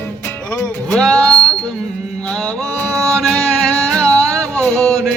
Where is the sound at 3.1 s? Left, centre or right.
Centre.